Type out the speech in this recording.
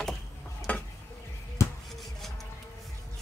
(no speech)